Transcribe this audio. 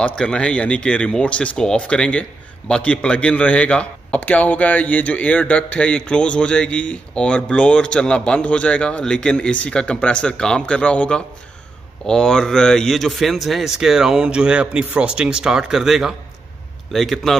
बात करना है, यानी कि रिमोट से इसको ऑफ करेंगे, बाकी प्लग इन रहेगा। अब क्या होगा, ये जो एयर डक्ट है ये क्लोज हो जाएगी और ब्लोअर चलना बंद हो जाएगा, लेकिन एसी का कंप्रेसर काम कर रहा होगा। और ये जो फिन्स हैं इसके अराउंड जो है अपनी फ्रॉस्टिंग स्टार्ट कर देगा। लाइक इतना।